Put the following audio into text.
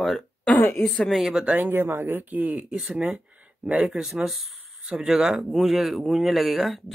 और इस समय ये बताएंगे हम आगे कि इस समय मैरी क्रिसमस सब जगह गूंजने लगेगा।